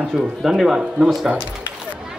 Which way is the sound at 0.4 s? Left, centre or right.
Centre.